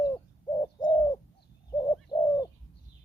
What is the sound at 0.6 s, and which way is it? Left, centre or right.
Bird, centre.